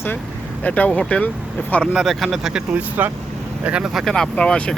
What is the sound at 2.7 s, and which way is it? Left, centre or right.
Speech, right.